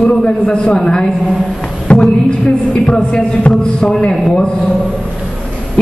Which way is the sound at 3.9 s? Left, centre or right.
Centre.